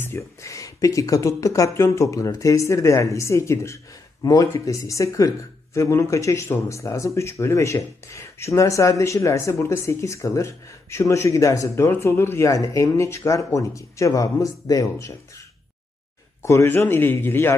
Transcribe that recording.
Diyor. Peki katotta katyon toplanır. Tesir değerli ise 2'dir. Mol kütlesi ise 40 ve bunun kaça eşit olması lazım? 3 bölü 5'e. Şunlar sadeleşirlerse burada 8 kalır. Şunla şu giderse 4 olur. Yani M ne çıkar? 12. Cevabımız D olacaktır. Korozyon ile ilgili.